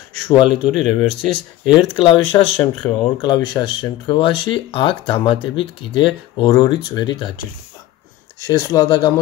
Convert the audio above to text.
შუალედური რევერსის ერთ კლავიშას შემთხვევა, ორ კლავიშას შემთხვევაში აქ დამატებით კიდე ორ-ორი წვერი დაჭირდება. შესვლა და.